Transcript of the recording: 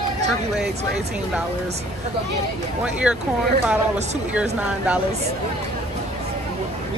Turkey legs for $18. One ear corn, $5. 2 ears, $9. We